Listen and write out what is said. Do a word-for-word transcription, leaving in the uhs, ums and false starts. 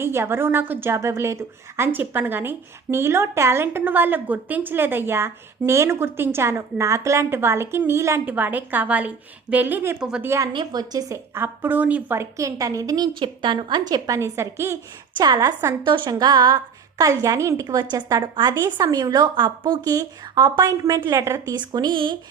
ఎవరూ నాకు జాబ్ ఇవ్వలేదు అని చెప్పాను. కానీ నీలో టాలెంట్ను వాళ్ళు గుర్తించలేదయ్యా, నేను గుర్తించాను. నాకులాంటి వాళ్ళకి నీలాంటి వాడే కావాలి. వెళ్ళి రేపు ఉదయాన్నే వచ్చేసే, అప్పుడు నీ వర్క్ ఏంటనేది నేను చెప్తాను అని చెప్పనేసరికి చాలా సంతోషంగా కళ్యాణి ఇంటికి వచ్చేస్తాడు. అదే సమయంలో అప్పుకి అపాయింట్మెంట్ లెటర్ తీసుకుని.